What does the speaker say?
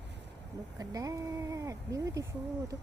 Look at that, beautiful. ทุก